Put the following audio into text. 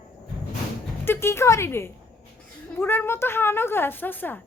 তুই কি করি রে? বুড়ার মতো হানো গাছ চাচা।